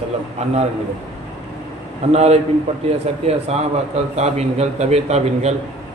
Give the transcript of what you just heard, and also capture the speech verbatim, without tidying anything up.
செல்லம் அன்னாரின் மீதும், அன்னாரை பின்பற்றிய சத்திய சஹாபாக்கள், தாபீன்கள், தபே தாபீன்கள்.